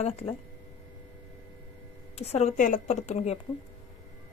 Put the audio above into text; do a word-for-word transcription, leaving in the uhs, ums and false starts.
घातलाय. ते सर्व तेलात परतून घेऊ आपण.